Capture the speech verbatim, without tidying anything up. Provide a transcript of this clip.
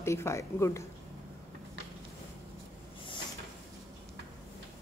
Five. Good.